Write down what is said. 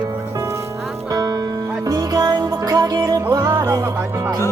네가 행복하기를 바래.